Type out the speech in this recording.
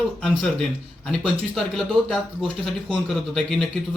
Answer देईन. आणि 25 तारखेला तो त्या गोष्टीसाठी फोन करत होता की नक्की तुझं.